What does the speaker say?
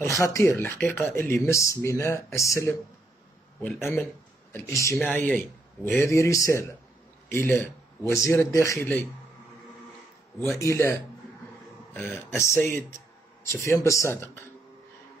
الخطير الحقيقة اللي مس من السلم والأمن الاجتماعيين. وهذه رسالة إلى وزير الداخلية وإلى السيد سفيان بالصادق.